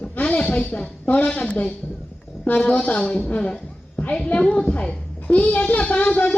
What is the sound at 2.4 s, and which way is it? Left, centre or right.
A woman's voice, left.